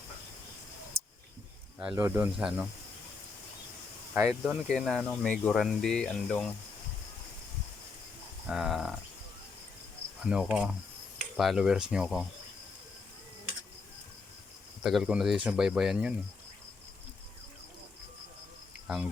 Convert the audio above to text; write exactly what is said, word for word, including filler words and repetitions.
Lalo doon sa ano. Kahit doon kay na ano, May Gurandi, Andong, ah, ano ko, followers nyo ko. Tagal ko na sinubaybayan yun eh. Ang